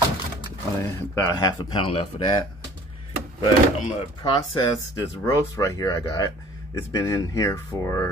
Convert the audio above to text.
About a half a pound left of that. But I'm gonna process this roast right here I got. It's been in here for